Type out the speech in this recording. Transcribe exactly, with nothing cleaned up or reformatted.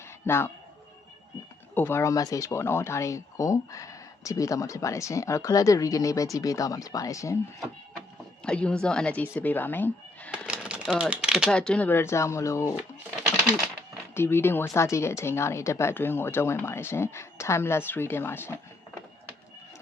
နောက် overall message ပေါ့နော်ဒါတွေကိုကြည့်ပေးတော့မှာဖြစ်ပါတယ်ရှင်အဲ့တော့ collective reading လေးပဲကြည့်ပေးတော့မှာဖြစ်ပါတယ်ရှင်အရင်ဆုံး energy စစ်ပေးပါမယ်အဲတစ်ပတ်အတွင်းလို့ပြောတဲ့ကြောင့်မလို့အခုဒီ reading ကိုစကြည့်တဲ့အချိန်ကနေတစ်ပတ်အတွင်းကိုအကျုံးဝင်ပါတယ်ရှင် timeless reading ပါရှင်။